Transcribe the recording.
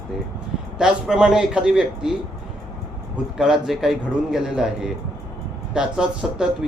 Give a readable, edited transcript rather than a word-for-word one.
त्याचप्रमाणे एखादी व्यक्ती भूतकाळात जे काही घडून गेलेलं आहे त्याचाच सतत.